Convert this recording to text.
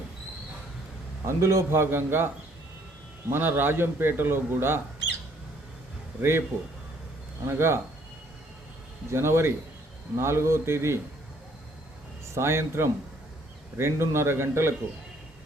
అందులో భాగంగా మన రాజంపేటలో కూడా రేపు అనగా జనవరి 4వ తేదీ సాయంత్రం 2:30 గంటలకు.